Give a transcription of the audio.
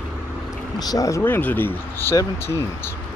What size rims are these? 17s.